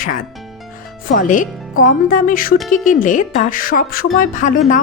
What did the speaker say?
স্বাদ। ফলে কম দামে শুটকি কিনলে তা সব সময় ভালো নাও।